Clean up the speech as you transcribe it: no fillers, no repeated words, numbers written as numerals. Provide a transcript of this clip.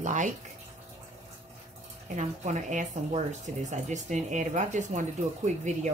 Like, and I'm going to add some words to this. I just didn't add it, but I just wanted to do a quick video.